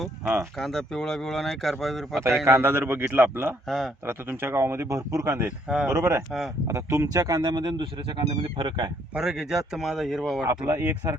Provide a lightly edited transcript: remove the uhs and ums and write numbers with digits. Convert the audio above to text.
हा. कांदा पिवळा बिवळा नाही, करपा बिरपा काही नाही. आता हे कांदा जर बघितला आपला, तर आता तुमच्या गावामध्ये भरपूर कांदे आहेत, बरोबर आहे? हा. आता तुमच्या कांद्यामध्ये आणि दुसऱ्याच्या कांद्यामध्ये फरक आहे? फरक आहे, जास्त माझा हिरवा वाटतो. आपला एकसारखा.